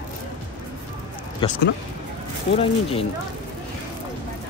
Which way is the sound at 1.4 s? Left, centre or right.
Centre.